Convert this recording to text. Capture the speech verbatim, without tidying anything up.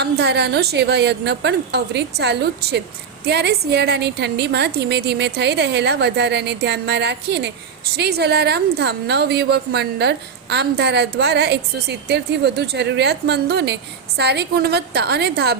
આમધારાનો સેવા યજ્ઞ પણ અવિરત ચાલુ જ છે. ત્યારે શિયાળાની ઠંડીમાં ધીમે ધીમે થઈ રહેલા વધારાને ધ્યાનમાં રાખીને શ્રી જલારામ ધામ નવયુવક મંડળ આમધારા દ્વારા એકસો સિત્તેરથી વધુ જરૂરિયાતમંદોને સારી ગુણવત્તા અને ધાબળા.